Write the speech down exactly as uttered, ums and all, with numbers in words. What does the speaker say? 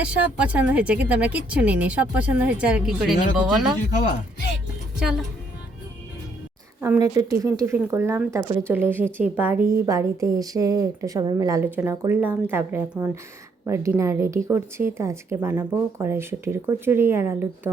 সব পছন্দ হয়েছে, কিন্তু আমরা কিচ্ছু নিইনি। সব পছন্দ হয়েছে, আর কি করে নিবো বলো? খাবা? চলো। আমরা একটু টিফিন টিফিন করলাম, তারপরে চলে এসেছি বাড়ি। বাড়িতে এসে একটু সবাই মিলে আলোচনা করলাম, তারপরে এখন ডিনার রেডি করছি। তো আজকে বানাবো কড়াইশুটির কচুরি আর আলুর দম।